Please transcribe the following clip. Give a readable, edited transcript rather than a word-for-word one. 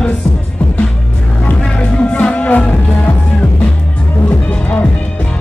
Coming out of you, Johnny Open, I see you.